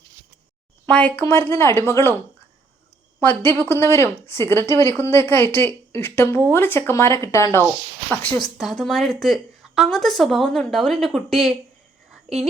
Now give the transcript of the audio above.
മയക്കുമരുന്നിന് അടിമകളും മദ്യപിക്കുന്നവരും സിഗരറ്റ് വലിക്കുന്നതൊക്കെ ആയിട്ട് ഇഷ്ടംപോലെ ചെക്കന്മാരെ കിട്ടാണ്ടാവും. പക്ഷെ ഉസ്താദുമാരെടുത്ത് അങ്ങനത്തെ സ്വഭാവമൊന്നും ഉണ്ടാവില്ല എന്റെ കുട്ടിയെ. ഇനി.